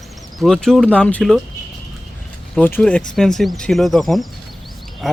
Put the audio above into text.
প্রচুর দাম ছিল, প্রচুর এক্সপেন্সিভ ছিল তখন।